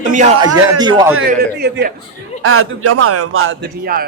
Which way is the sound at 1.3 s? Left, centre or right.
Right.